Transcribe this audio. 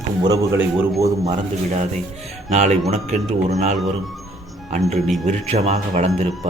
உறவுகளை ஒருபோதும் மறந்து விடாதே. நாளை உனக்கென்று ஒரு நாள் வரும். அன்று நீ விருட்சமாக வளர்ந்திருப்பாய்.